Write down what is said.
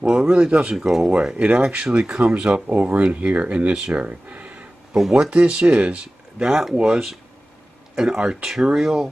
Well, it really doesn't go away. It actually comes up over in here in this area. But what this is, that was an arterial.